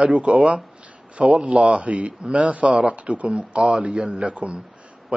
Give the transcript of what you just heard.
هەروەکو ئەوە فوالله ما فارقتكم قاليا لكم.